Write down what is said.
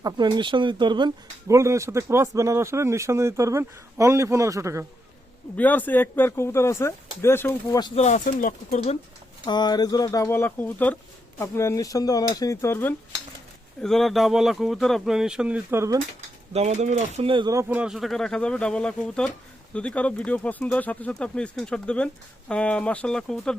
আপনার নিঃসন্দেহে নিতে পারবেন। গোল্ডেনের সাথে ক্রস বেনারসের নিঃসন্দেহে নিতে পারবেন, অনলি 1500 টাকা। বিয়ার্স, এক পেয়ার কবুতর আছে, দেশ এবং প্রবাসী যারা আছেন লক্ষ্য করবেন। আর এজোড়া ডাবওয়ালা কবুতর আপনার নিঃসন্দেহে অনায়াসে নিতে পারবেন। এজোড়া ডাবওয়ালা কবুতর আপনার নিঃসন্দেহে নিতে পারবেন, দামাদামির অপশন নেই। এজোড়া 1500 টাকা রাখা যাবে ডাবওয়ালা কবুতর। যদি কারো ভিডিও পছন্দ হয় সাথে সাথে আপনি স্ক্রিনশট দেবেন। মাশাআল্লাহ কবুতর।